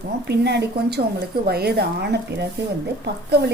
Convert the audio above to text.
பின்னாடி கொஞ்சம் உங்களுக்கு வயது ஆன பிறகு வந்து பக்க வலி.